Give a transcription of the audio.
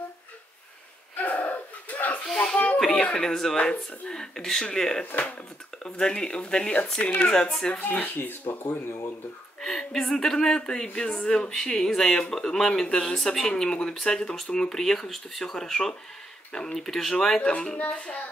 Приехали, называется. Решили это вдали от цивилизации. Тихий, спокойный отдых. Без интернета и без вообще, не знаю, я маме даже сообщение не могу написать о том, что мы приехали, что все хорошо, там, не переживай, там.